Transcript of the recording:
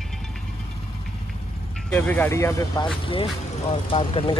अभी गाड़ी यहाँ पे पार्क किए और पार्क करने के।